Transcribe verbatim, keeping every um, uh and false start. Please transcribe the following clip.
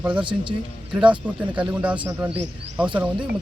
ప్రదర్శించి క్రీడా స్ఫూర్తిని కలిగి ఉండాల్సినటువంటి అవసరం ఉంది.